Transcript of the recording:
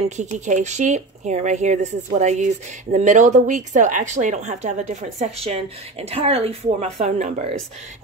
kikki.K sheet here, right here. This is what I use in the middle of the week. So actually I don't have to have a different section entirely for my phone numbers.